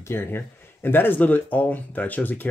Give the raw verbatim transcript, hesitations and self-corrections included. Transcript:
Gear in here. And that is literally all that I chose to carry.